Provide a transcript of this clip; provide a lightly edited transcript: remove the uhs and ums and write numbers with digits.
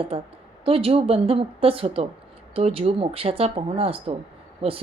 जातात. तो जीव बंधमुक्तच होतो. तो जीव मोक्षाचा पाहुणा असतो.